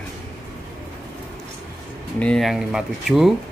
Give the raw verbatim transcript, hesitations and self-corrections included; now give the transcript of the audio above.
Ini yang lima puluh tujuh.